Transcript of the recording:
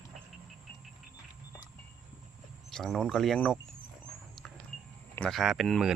ฝั่งโน้นก็เลี้ยงนก ราคาเป็นหมื่น